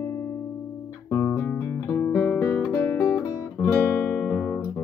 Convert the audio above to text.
(no speech)